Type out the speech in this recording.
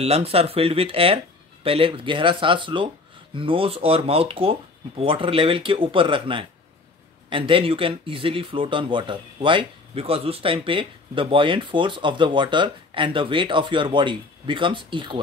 Lungs are filled with air. पहले गहरा सांस लो, नोज और माउथ को वाटर लेवल के ऊपर रखना है, and then you can easily float on water. Why? Because उस टाइम पे the buoyant force of the water and the weight of your body becomes equal.